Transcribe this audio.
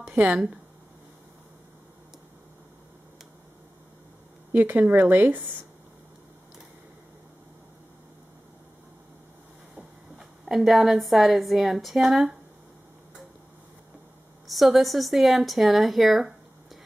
Pin you can release. And down inside is the antenna. So this is the antenna here.